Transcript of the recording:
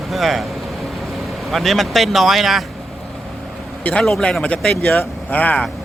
วันนี้มันเต้นน้อยนะ ถ้าลมแรงมันจะเต้นเยอะ